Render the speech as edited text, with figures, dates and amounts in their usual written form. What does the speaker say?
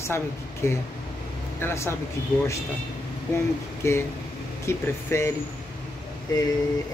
Sabe o que quer, ela sabe o que gosta, como que quer, o que prefere.